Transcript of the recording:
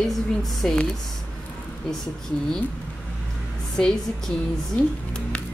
6,26, esse aqui. 6,15.